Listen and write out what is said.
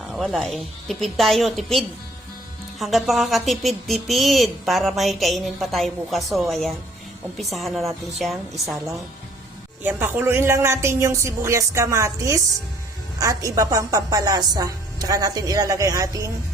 Wala eh. Tipid tayo, tipid. Hanggat makakatipid, tipid. Para may kainin pa tayo bukas. So, ayan. Umpisahan na natin siyang isalang. Yan, pakuluin lang natin yung sibuyas, kamatis at iba pang pampalasa. Tsaka natin ilalagay ang ating